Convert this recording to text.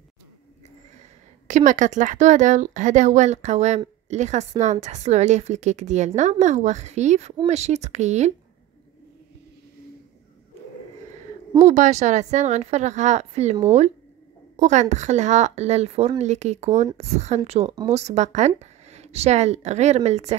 كما كتلاحظوا هذا هو القوام اللي خاصنا نتحصلوا عليه في الكيك ديالنا، ما هو خفيف وماشي ثقيل. مباشرة غنفرغها في ال moule وغندخلها للفرن اللي كيكون سخنته مسبقا، شعل غير من التحت.